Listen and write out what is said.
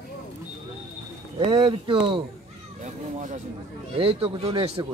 এ বিট্টু, এই তো চলে এসছে।